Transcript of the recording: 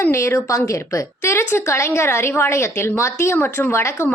நேரு பங்கேற்பு. திருச்சி கலைஞர் அறிவாலயத்தில் மத்திய மற்றும் வடக்கு